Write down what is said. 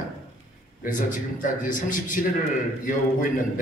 그래서 지금까지 37회를 이어오고 있는데.